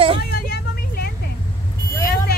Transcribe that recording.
No, yo llevo mis lentes.